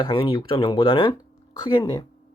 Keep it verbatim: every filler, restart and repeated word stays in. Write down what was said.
당연히 육 점 영보다는 크겠네요.